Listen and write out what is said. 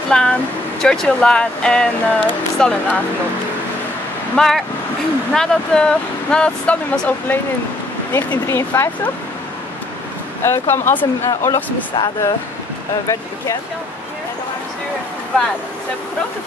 Laan, Churchill-laan en Stalinlaan genoemd. Maar nadat Stalin was overleden in 1953, kwam al zijn oorlogsmisdaden werden bekend. En dat waren zeer bewaren. Ze hebben grote